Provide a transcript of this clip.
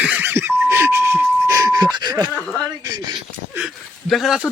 দেখা যাচ্ছে।